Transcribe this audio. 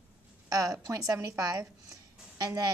0.75, and then